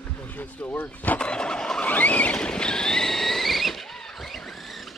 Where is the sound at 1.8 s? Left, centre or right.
Left.